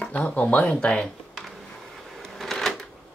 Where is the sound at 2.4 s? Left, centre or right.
Centre.